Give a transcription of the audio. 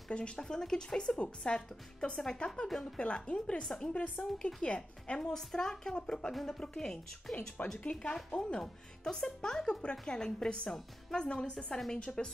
Porque a gente está falando aqui de Facebook, certo? Então você vai estar pagando pela impressão. Impressão o que que é? É mostrar aquela propaganda para o cliente. O cliente pode clicar ou não. Então você paga por aquela impressão, mas não necessariamente a pessoa